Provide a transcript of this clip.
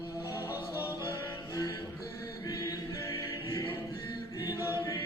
Благословенним віднині і на